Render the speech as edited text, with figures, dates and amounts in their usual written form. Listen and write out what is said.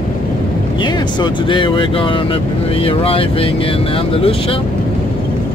Yeah, so today we're going to be arriving in Andalusia.